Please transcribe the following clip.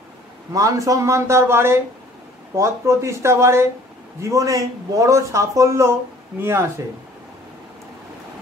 মান সম্মান তার বাড়ে, পদ প্রতিষ্ঠা বাড়ে, জীবনে বড় সাফল্য নিয়ে আসে।